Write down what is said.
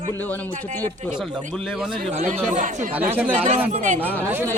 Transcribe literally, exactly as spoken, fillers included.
డబ్బులు లేవని ముచ్చట చెప్తారు. అసలు డబ్బులు లేవనే చెప్తున్నారు. కలెక్షన్.